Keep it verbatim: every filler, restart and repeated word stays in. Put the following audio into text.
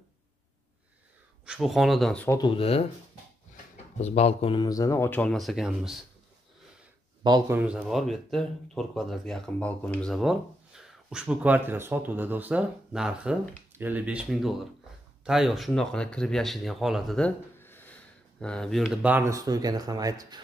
Ushbu xonadon sotuvda. Biz balkonimizdan ocha olmas ekanmiz. Balkonimiz bor bu yerda, to'rt kvadratga yaqin balkonimiz bor. Ushbu kvartira sotuvda, do'stlar, narxi ellik besh ming dollar. Tayyor, shundoqqina kirib yashaydigan holatida. Bu yerda барный стойка ni ham aytib.